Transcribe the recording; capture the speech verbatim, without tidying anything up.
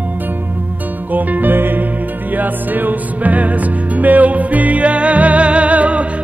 Contente a seus pés, meu fiel.